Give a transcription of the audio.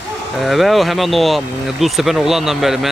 Və o həmən o duz səpən oğlanla bəli.